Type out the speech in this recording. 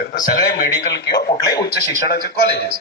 सगळे मेडिकल किंवा कुठल्याही उच्च शिक्षणाचे कॉलेजेस.